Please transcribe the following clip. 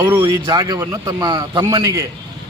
ಅವರು ಈ ಜಾಗವನ್ನು ತಮ್ಮ ತಮ್ಮನಿಗೆ.